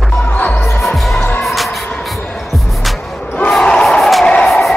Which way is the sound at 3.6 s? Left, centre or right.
Left.